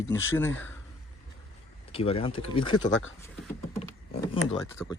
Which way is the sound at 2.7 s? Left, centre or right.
Left.